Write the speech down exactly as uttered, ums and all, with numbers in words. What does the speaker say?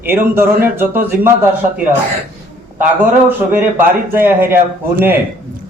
এরম ধরনের যত জিম্মাদার সাথীরা আছে, তাগরেও সবেরে বাড়ির যায় হেরা ফোনে।